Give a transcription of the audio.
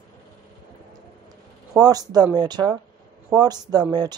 What's the matter? What's the matter?